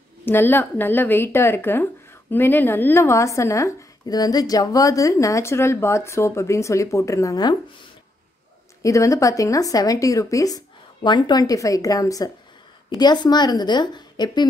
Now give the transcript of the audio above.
நல்லா நல்ல வெயிட்டாக இருக்குது. உண்மையிலே நல்ல வாசனை. இது வந்து ஜவ்வாது நேச்சுரல் பாத் சோப் அப்படின்னு சொல்லி போட்டிருந்தாங்க. இது வந்து பார்த்தீங்கன்னா 70 rupees, 125 grams. வித்தியாசமாக இருந்தது. எப்பயுமே.